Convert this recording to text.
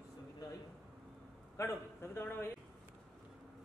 सविता आई। Cut हो गई। Savita madam आइए।